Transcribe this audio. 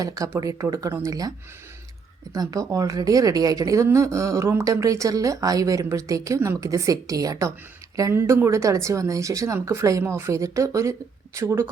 ഏലക്കാപ്പൊടി ഇട്ട് കൊടുക്കണമെന്നില്ല. ഇപ്പം അപ്പോൾ ഓൾറെഡി റെഡി ആയിട്ടുണ്ട്. ഇതൊന്ന് റൂം ടെമ്പറേച്ചറിൽ ആയി വരുമ്പോഴത്തേക്കും നമുക്കിത് സെറ്റ് ചെയ്യാം കേട്ടോ. രണ്ടും കൂടി തിളച്ച് വന്നതിന് ശേഷം നമുക്ക് ഫ്ലെയിം ഓഫ് ചെയ്തിട്ട് ഒരു ചൂട്.